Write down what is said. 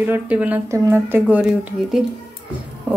रोटी बनाते बनाते गोरी उठ गई थी।